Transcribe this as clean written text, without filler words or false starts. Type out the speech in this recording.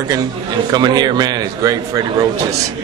Working and coming here, man, is great. Freddie Roach is.